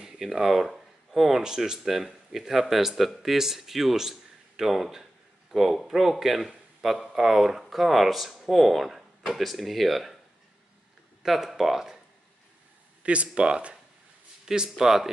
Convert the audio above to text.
In our horn system, it happens that this fuse don't go broken, but our car's horn, what is in here, that part, this part.